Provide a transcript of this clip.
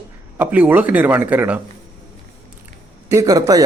आपली ओळख निर्माण करणं, ते करता.